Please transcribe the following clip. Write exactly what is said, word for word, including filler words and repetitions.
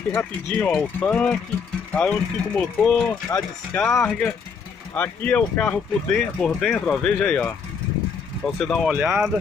Aqui rapidinho, ó, o tanque, aí onde fica o motor, a descarga. Aqui é o carro por dentro, por dentro, ó, veja aí, ó. Pra você dar uma olhada.